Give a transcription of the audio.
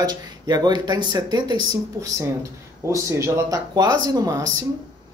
E agora ele está em 75%, ou seja, ela está quase no máximo.